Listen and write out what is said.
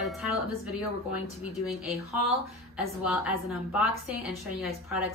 The title of this video, we're going to be doing a haul as well as an unboxing and showing you guys products.